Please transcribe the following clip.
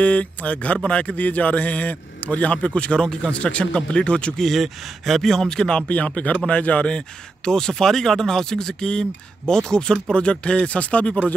घर बना के दिए जा रहे हैं और यहाँ पे कुछ घरों की कंस्ट्रक्शन कंप्लीट हो चुकी है। हैप्पी होम्स के नाम पे यहाँ पे घर बनाए जा रहे हैं। तो safari garden housing scheme बहुत खूबसूरत प्रोजेक्ट है, सस्ता भी प्रोजेक्ट।